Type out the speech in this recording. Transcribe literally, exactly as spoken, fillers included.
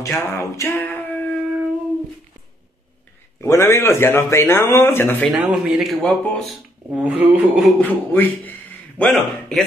Chao, chao. Bueno, amigos, ya nos peinamos, ya nos peinamos, miren qué guapos. Uy. Bueno, en